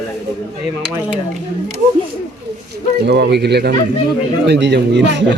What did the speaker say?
বাবা গেলে কাম দি যাবো।